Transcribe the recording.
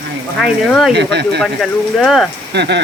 บ่ให้เด้อ อยู่กันกับลุงเด้อ